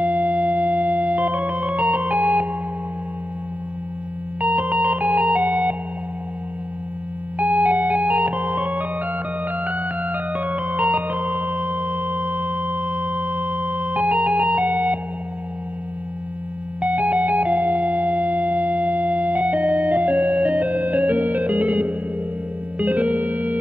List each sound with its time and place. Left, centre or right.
0.0 s music: right
4.4 s music: right
7.3 s music: right
16.8 s music: right